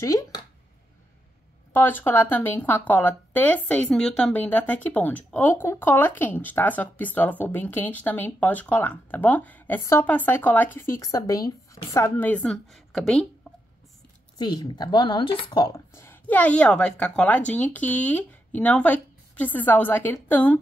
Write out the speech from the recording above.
Pode colar também com a cola T6000 também da Tekbond, ou com cola quente, tá? Se a pistola for bem quente, também pode colar, tá bom? É só passar e colar que fixa bem fixado mesmo, fica bem firme, tá bom? Não descola. E aí, ó, vai ficar coladinho aqui e não vai precisar usar aquele tanto.